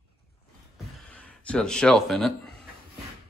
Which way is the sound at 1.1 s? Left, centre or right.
Centre.